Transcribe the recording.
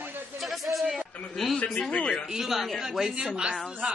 这个是 We're eating at Weights and Bounds.